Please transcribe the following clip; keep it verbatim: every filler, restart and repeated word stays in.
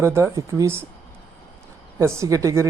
હતા એકવીસ, SC category.